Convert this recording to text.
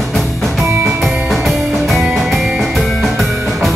(no speech)